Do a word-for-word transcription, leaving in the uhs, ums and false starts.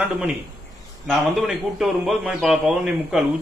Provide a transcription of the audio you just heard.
பன்னெண்டு மணி. நான் வந்து உன்னை கூப்பிட்டு வரும்போது மணி ப- பதினொன்னே முக்கால்.